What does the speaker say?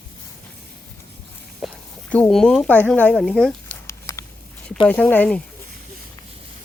จูงมือไปทางใดบัดนี้ฮะ สิไปทางใดนี่?